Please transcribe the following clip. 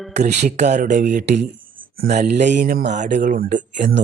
കൃഷിക്കാരുടെ വീട്ടിൽ നല്ലയിനം ആടുകളുണ്ട് എന്നു.